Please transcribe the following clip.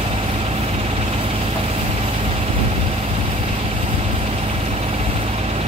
(no speech)